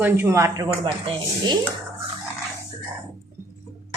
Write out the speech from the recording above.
కొంచెం వాటర్ కూడా పడతాయండి.